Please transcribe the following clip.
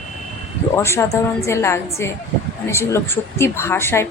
অসাধারণ যে লাগছে, মানে সেগুলো সত্যি ভাষায়।